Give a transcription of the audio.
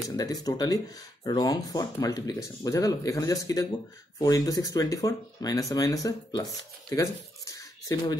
That is totally wrong for multiplication. বোঝা গেল? এখানে জাস্ট কি দেখবো? 4 into 6 24, মাইনাসে মাইনাসে প্লাস, ঠিক আছে? সেমভাবে।